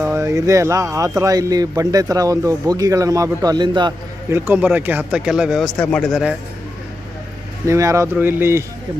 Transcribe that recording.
ಇದೆ ಅಲ್ಲ, ಆ ಥರ ಇಲ್ಲಿ ಬಂಡೆ ಥರ ಒಂದು ಬೋಗಿಗಳನ್ನು ಮಾಡಿಬಿಟ್ಟು ಅಲ್ಲಿಂದ ಇಳ್ಕೊಂಬರೋಕ್ಕೆ ಹತ್ತಕ್ಕೆಲ್ಲ ವ್ಯವಸ್ಥೆ ಮಾಡಿದ್ದಾರೆ. ನೀವು ಯಾರಾದರೂ ಇಲ್ಲಿ.